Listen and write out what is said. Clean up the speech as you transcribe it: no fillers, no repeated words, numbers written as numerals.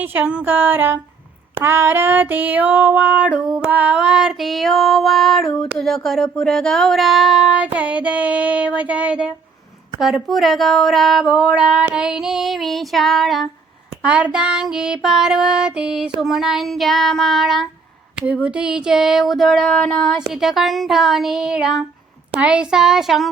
शंकरा. आरती ओ वाढू, भावारती ओ वाढू, तुझ कर्पूर गौरा, जय देव जय देव. कर्पूर गौरा भोळा नैनी विशाळा, अर्धांगी पार्वती सुमनांच्या माळा, विभूतीचे उधळण शितकंठ निळा, ऐसा.